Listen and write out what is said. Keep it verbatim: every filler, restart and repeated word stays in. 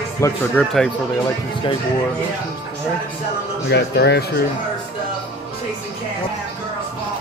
Look for grip tape for the electric skateboard. I got Thrasher.